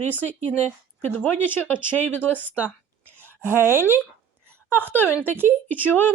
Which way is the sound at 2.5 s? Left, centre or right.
Right.